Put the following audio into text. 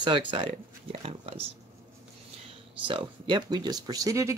So excited. Yeah, I was. So, yep, we just proceeded to